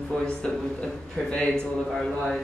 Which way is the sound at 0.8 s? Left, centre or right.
Centre.